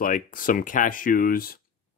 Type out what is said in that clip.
Like some cashews.